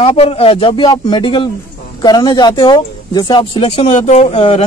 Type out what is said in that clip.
यहाँ पर जब भी आप मेडिकल कराने जाते हो, जैसे आप सिलेक्शन हो जाते हो।